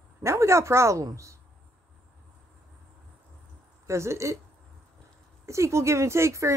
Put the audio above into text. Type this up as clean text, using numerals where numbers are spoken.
Now we got problems. Because it's equal give and take, fair.